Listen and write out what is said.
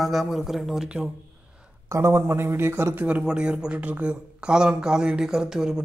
ஆகாமல் இருக்கிற இன்ன வரைக்கும். கணவன் மனைவியிடையே கருத்து வேறுபாடு ஏற்பட்டுருக்கு. காதலன் காதலியிடையே கருத்து வேறுபாடு.